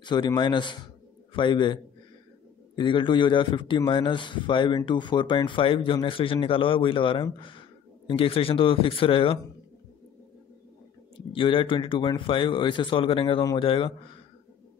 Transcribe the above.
Sorry, minus 5a is equal to ये हो जाएगा 50 minus 5 into 4.5। जो हमने एक्सेलरेशन निकाला हुआ है वही लगा रहे हैं हम, क्योंकि एक्सेलरेशन तो फिक्स रहेगा। ये हो जाएगा 22.5 और इसे सॉल्व करेंगे तो हम हो जाएगा।